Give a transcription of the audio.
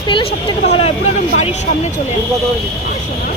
পেলে সব থেকে ভালো হয়, পুরো একদম বাড়ির সামনে চলে আসে।